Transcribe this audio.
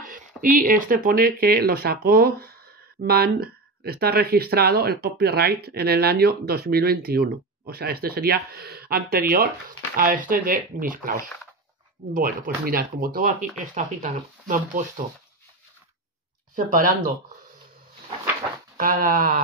Y este pone que lo sacó Man, está registrado el copyright en el año 2021. O sea, este sería anterior a este de Miss Claus. Bueno, pues mirad, como tengo aquí esta cita me han puesto separando cada.